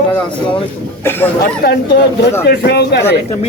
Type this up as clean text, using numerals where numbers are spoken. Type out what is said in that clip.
অত্যন্ত ধৈর্য সহকারে।